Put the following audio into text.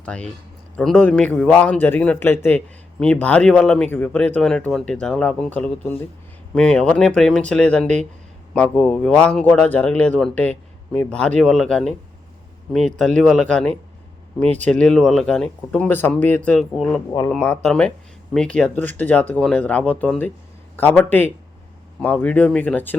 రెండోది, మీకు వివాహం జరిగినట్లయితే మీ భార్య వల్ల మీకు విపరీతమైనటువంటి ధనలాభం కలుగుతుంది. మేము ఎవరిని ప్రేమించలేదండి, మాకు వివాహం కూడా జరగలేదు అంటే మీ భార్య వల్ల కానీ, మీ తల్లి వల్ల కానీ, మీ చెల్లెళ్ళ వల్ల కానీ, కుటుంబ సంభీత వల్ల మాత్రమే మీకు ఈ అదృష్ట జాతకం అనేది రాబోతోంది. కాబట్టి మా వీడియో మీకు నచ్చిన.